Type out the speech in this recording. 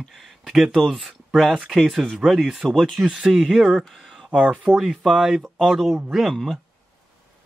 To get those brass cases ready. So what you see here are 45 auto rim.